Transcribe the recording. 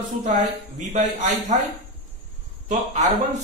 શું થાય? V by I થાય. તો R1.